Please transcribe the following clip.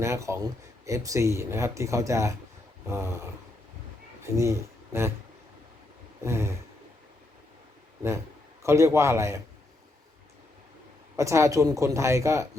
นะของ FC นะครับที่เขาจะ ไอ้นี่นะ นะเขาเรียกว่าอะไร ประชาชนคนไทยก็